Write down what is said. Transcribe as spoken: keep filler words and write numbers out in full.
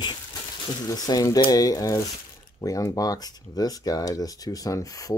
This is the same day as we unboxed this guy, this Twosun four.